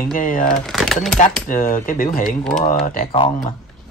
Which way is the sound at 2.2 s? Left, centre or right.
Centre.